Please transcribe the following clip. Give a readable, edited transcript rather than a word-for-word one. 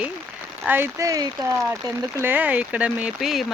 అయితే ఇక అటెందుకులే ఇక్కడ మేపి.